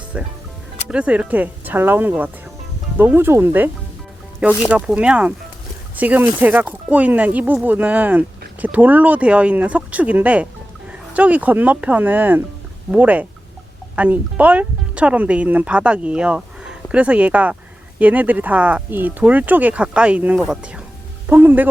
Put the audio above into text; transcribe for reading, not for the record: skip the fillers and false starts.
있어요. 그래서 이렇게 잘 나오는 것 같아요. 너무 좋은데? 여기가 보면 지금 제가 걷고 있는 이 부분은 이렇게 돌로 되어 있는 석축인데 저기 건너편은 모래, 아니 뻘처럼 되어 있는 바닥이에요. 그래서 얘네들이 다 이 돌 쪽에 가까이 있는 것 같아요. 방금 내가